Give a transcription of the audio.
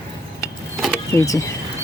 এই যে।